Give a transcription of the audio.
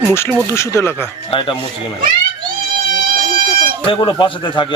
মুসলিম অধ্যুষিত এলাকা। আর এটা মুসলিম এলাকা। সেগুলো পাশেতে থাকে।